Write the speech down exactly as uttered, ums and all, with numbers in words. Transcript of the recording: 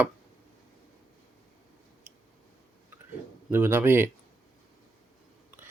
ดูนะพี่